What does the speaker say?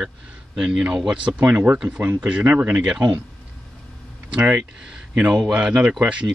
Then, you know, what's the point of working for them? Because you're never going to get home. All right. You know, another question you